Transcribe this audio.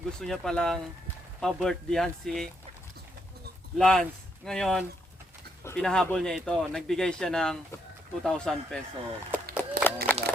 Gusto niya palang pa-birthdayhan si Lance. Ngayon, pinahabol niya ito. Nagbigay siya ng 2,000 pesos. Oh, diba?